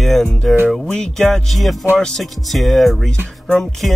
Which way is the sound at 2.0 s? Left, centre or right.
Centre.